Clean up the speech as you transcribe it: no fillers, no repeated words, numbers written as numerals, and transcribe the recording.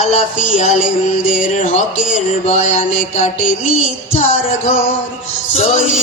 সালাফি আলেমদের হকের বয়ানে কাটে মিথ্যার ঘোর। সহি।